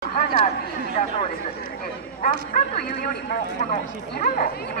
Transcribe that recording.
花火だそうです。輪っかというよりもこの色をイメ